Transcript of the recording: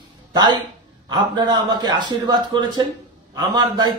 তাই আপনারা আমাকে আশীর্বাদ করেছেন, আমার দায়িত্ব।